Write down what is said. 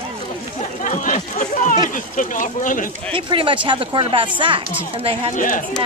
He just took off running. He pretty much had the quarterback sacked, and they hadn't even snapped.